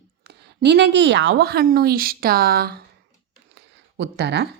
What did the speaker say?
ನಿನಗೆ ಯಾವ ಹಣ್ಣು ಇಷ್ಟ? ಉತ್ತರ.